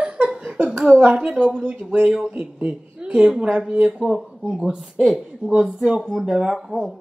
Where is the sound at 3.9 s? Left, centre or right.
Centre.